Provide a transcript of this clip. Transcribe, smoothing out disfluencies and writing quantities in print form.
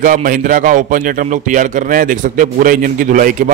का महिंद्रा का open generator हम लोग तैयार कर रहे हैं। देख सकते हैं पूरे इंजन की धुलाई के बाद।